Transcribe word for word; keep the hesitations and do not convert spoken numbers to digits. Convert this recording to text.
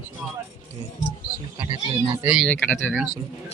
চুল কাটাতে না, কাটাতে চুল।